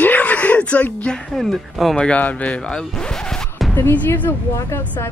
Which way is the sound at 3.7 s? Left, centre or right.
Left.